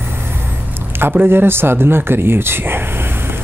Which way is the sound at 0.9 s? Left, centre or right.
Right.